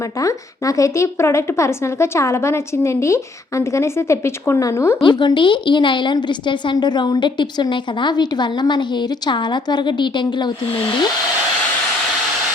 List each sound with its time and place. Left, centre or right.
0.2 s a woman's voice: left
5.0 s a woman's voice: left